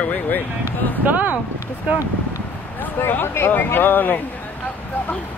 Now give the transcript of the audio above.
Wait, wait. Go. Just go. No, okay, no.